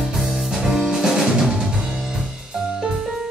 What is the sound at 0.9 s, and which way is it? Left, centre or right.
Music, centre.